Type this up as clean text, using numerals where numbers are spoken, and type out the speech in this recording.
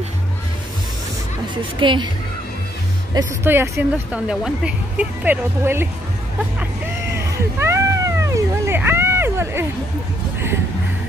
Así es que eso estoy haciendo hasta donde aguante, pero duele. Ay, duele, ay, duele.